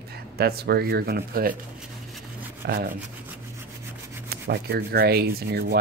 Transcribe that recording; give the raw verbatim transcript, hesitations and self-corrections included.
That's where you're gonna put um, like your grays and your whites.